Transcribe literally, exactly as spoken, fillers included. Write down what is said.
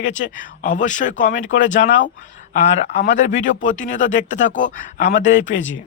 লেগেছে অবশ্যই কমেন্ট করে জানাও। আর আমাদের ভিডিও প্রতিনিয়ত দেখতে থাকো আমাদের এই পেজে।